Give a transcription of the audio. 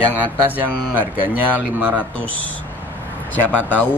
Yang atas yang harganya 500. Siapa tahu